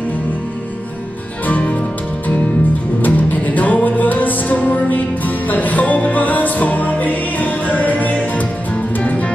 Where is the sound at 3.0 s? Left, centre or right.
Left.